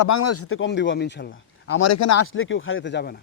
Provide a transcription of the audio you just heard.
বাংলাদেশের কম দিব আমি ইনশাল্লাহ। আমার এখানে আসলে কেউ খালিতে যাবে না।